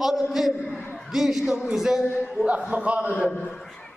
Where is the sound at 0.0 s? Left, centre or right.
Centre.